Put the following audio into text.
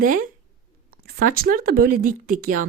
Saçları da böyle dik dik yan.